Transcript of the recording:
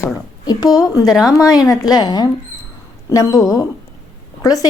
சொல்கிறோம். இப்போது இந்த ராமாயணத்தில் நம்ம.